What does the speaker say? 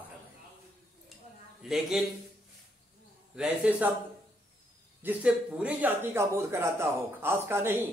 लेकिन वैसे शब्द जिससे पूरी जाति का बोध कराता हो, खास का नहीं।